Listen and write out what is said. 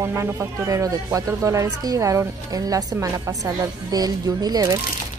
Manufacturero de $4 que llegaron en la semana pasada del Unilever.